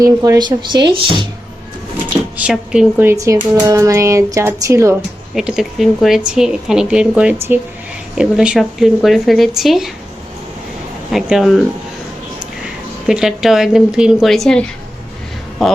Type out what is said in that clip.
Clean করে সব শেষ, সব ক্লিন করেছি। এগুলো মানে যা ছিল এটাতে ক্লিন করেছি, এখানে ক্লিন করেছি, এগুলো সব ক্লিন করে ফেলেছি। একদম ফিল্টারটাও একদম ক্লিন করেছি। আর।